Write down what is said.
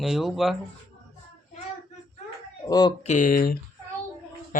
એવું બા, ઓકે.